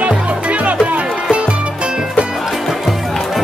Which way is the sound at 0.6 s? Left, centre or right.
Right.